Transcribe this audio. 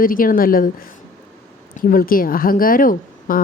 നല്ലത്. ഇവൾക്ക് അഹങ്കാരവും.